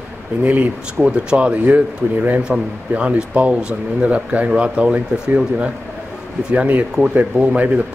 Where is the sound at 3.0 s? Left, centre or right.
Right.